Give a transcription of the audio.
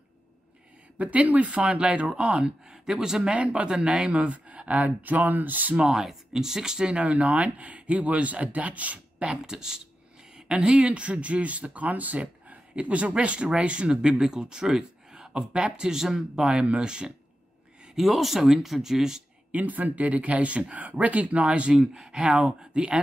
But then we find later on, there was a man by the name of John Smyth. In 1609, he was a Dutch Baptist, and he introduced the concept, it was a restoration of biblical truth, of baptism by immersion. He also introduced infant dedication, recognizing how the